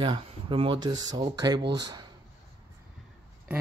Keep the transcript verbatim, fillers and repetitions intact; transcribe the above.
Yeah, remove this all cables.